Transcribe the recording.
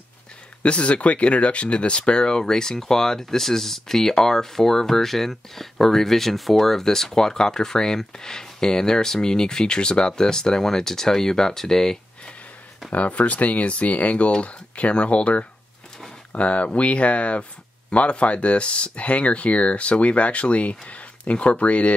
This is a quick introduction to the Sparrow Racing Quad. This is the R4 version, or revision 4 of this quadcopter frame, and there are some unique features about this that I wanted to tell you about today. First thing is the angled camera holder. We have modified this hanger here, so we've actually incorporated